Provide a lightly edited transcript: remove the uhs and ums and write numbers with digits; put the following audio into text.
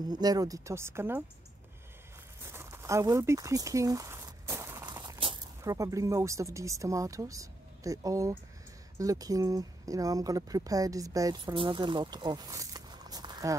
Nero di Toscana. I will be picking probably most of these tomatoes. They all looking, you know, I'm gonna prepare this bed for another lot of